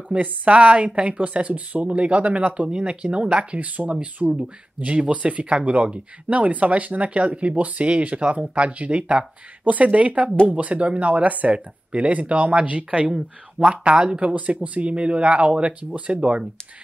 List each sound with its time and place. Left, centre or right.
0.1 s speech: right
14.2 s speech: right